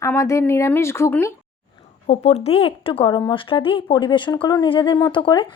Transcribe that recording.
আমাদের নিরামিষ ঘুগনি। ওপর দিয়ে একটু গরম মশলা দিয়ে পরিবেশন করুন নিজেদের মতো করে।